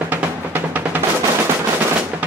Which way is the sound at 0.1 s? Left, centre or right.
Right.